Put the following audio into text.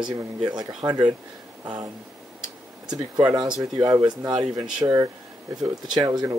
Was even going to get like 100. To be quite honest with you, I was not even sure if the channel was going to